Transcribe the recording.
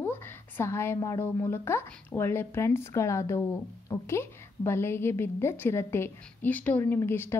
ಸಹಾಯ ಮಾಡೋ ಮೂಲಕ ಒಳ್ಳೆ ಫ್ರೆಂಡ್ಸ್ಗಳಾದವು. ಓಕೆ, ಬಲೆಗೆ ಬಿದ್ದ ಚಿರತೆ. ಈ ಸ್ಟೋರಿ ನಿಮಗೆ ಇಷ್ಟ.